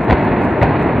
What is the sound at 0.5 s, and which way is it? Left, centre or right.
Vehicle, centre.